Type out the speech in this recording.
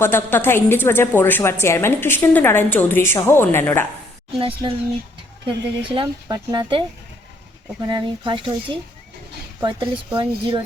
সম্পাদক তথা ইংরেজবাজার পৌরসভার চেয়ারম্যান কৃষ্ণেন্দু নারায়ণ চৌধুরী সহ অন্যান্যরা। ন্যাশনাল মিট খেলতে গেছিলাম পাটনাতে, ওখানে আমি ফার্স্ট হয়েছি 45.0।